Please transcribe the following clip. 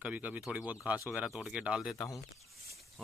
कभी कभी थोड़ी बहुत घास वगैरह तोड़ के डाल देता हूँ।